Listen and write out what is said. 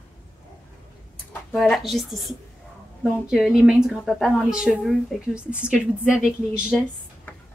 Voilà, juste ici. Donc, les mains du grand-papa dans les cheveux. C'est ce que je vous disais avec les gestes.